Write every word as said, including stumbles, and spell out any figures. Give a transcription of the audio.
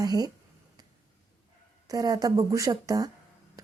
आहे. तर आता बघू शकता.